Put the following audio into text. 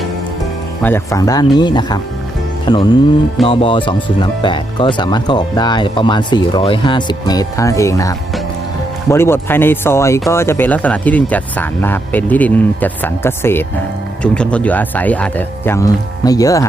มาจากฝั่งด้านนี้นะครับ ถนนนบ2038 ก็สามารถเข้าออกได้ประมาณ 450 เมตรเท่านั้นเองนะครับ บริบทภายในซอยก็จะเป็นลักษณะที่ดินจัดสรรนะครับ เป็นที่ดินจัดสรรเกษตรนะชุมชนคนอยู่อาศัยอาจจะยังไม่เยอะฮะ